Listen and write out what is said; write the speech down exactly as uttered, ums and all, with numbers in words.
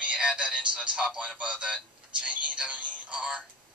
Me add that into the top line above that. J E W E R.